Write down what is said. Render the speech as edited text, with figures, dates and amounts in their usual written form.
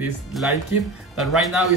This Light Kit that right now